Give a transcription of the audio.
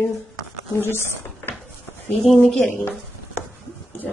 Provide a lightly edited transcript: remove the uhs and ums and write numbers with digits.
I'm just feeding the kitty.